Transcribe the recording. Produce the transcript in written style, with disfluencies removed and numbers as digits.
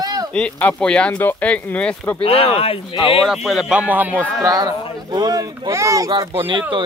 Y apoyando en nuestro video. Ahora pues les vamos a mostrar otro lugar bonito.